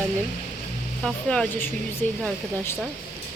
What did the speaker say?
Kahve ağacı şu 150 arkadaşlar.